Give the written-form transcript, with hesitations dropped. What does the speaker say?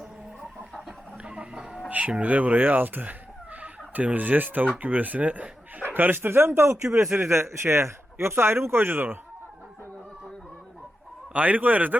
Şimdi de burayı altı temizleyeceğiz. Tavuk gübresini. Karıştıracağım tavuk gübresini de şeye. Yoksa ayrı mı koyacağız onu? Ayrı koyarız değil mi?